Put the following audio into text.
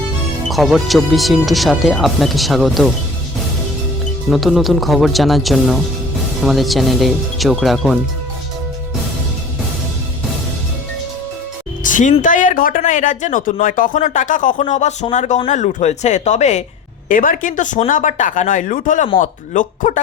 খবর 24 ইন্টুর সাথে আপনাকে স্বাগত। নতুন নতুন খবর জানার জন্য আমাদের চ্যানেলে চোখ রাখুন। ছিনতাইয়ের ঘটনা এ রাজ্যে নতুন নয়। কখনো টাকা, কখনো আবার সোনার গহনা লুট হয়েছে। তবে এবার কিন্তু সোনা বা টাকা নয়, লুট হলো মদ। লক্ষ টাকা।